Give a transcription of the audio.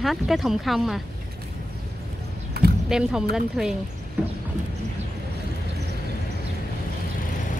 Hết cái thùng không à. Đem thùng lên thuyền.